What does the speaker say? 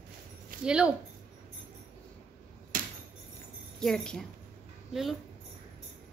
ये लो, ये रखे हैं, ले लो।